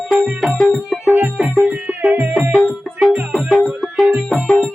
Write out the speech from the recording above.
சிங்கார சொல்லிருக்கும்.